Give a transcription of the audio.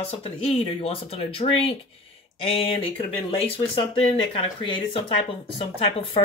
Something to eat or you want something to drink, and it could have been laced with something that kind of created some type of